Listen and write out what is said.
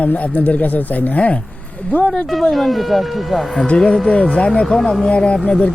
আপনাদের কাছে চাই না। হ্যাঁ। দুয়ারে তো ভাই মানছে কি। হ্যাঁ, ঠিক আছে, তো যান এখন, আমি আর আপনাদের।